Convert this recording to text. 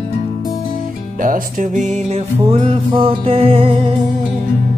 ডাস্টবিনে ফুল ফোটে।